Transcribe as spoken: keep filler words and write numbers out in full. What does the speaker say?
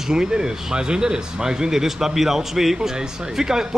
Um endereço. Mais um endereço. Mais um endereço da Bira Autos Veículos. É isso aí. Fica